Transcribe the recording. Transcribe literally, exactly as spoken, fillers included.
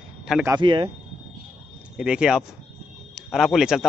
ठंड काफ़ी है, ये देखिए आप। और आपको ले चलता।